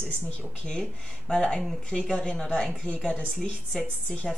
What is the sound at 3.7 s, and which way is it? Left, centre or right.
Speech, centre.